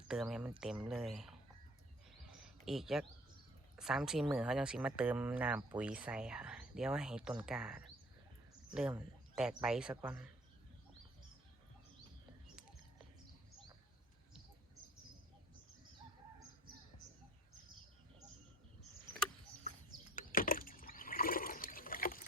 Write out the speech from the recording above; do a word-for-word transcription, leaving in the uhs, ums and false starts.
เติมให้มันเต็มเลย อีกจัก สามสี่มื้อเขาจั่งสิมาเติมน้ำปุ๋ยใส่ค่ะ เดี๋ยวให้ต้นกล้า เริ่มแตกใบซะก่อน